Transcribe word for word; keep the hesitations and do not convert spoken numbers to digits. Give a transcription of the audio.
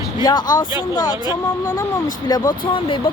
Ya aslında tamamlanamamış bile Batuhan Bey.